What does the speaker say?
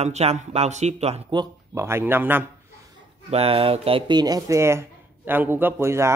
500, bao ship toàn quốc, bảo hành 5 năm. Và cái pin SVE đang cung cấp với giá.